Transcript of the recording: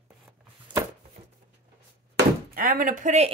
I'm going to put it